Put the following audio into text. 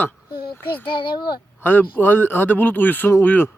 Kızları bu. Hadi, hadi, hadi Bulut uyusun, uyu.